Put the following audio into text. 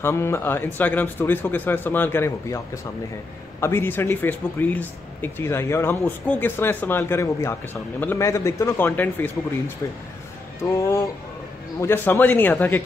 हम Instagram stories को किस तरह इस्तेमाल करें वो भी आपके सामने है। अभी recently Facebook reels एक चीज़ आई है और हम उसको किस तरह इस्तेमाल करें वो भी आपके सामने है। मतलब मैं जब देखता हूँ ना content Facebook reels पे तो मुझे समझ नहीं आता कि।